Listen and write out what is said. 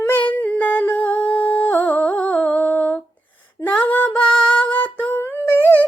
ಮೆನ್ನಲು ನವಭಾವ ತುಂಬಿ.